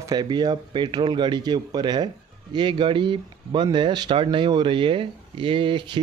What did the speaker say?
Fabia petrol गाड़ी के ऊपर है। ये गाड़ी बंद है, स्टार्ट नहीं हो रही है। ये।